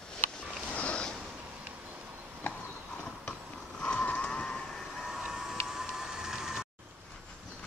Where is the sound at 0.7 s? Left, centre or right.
Left.